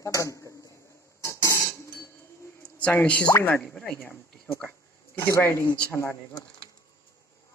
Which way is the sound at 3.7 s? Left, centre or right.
Centre.